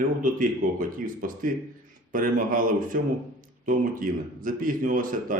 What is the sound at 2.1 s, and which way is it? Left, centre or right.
Speech, right.